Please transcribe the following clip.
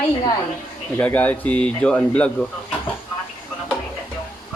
Maingay. Nagagalit si Joanne Vlog, oh.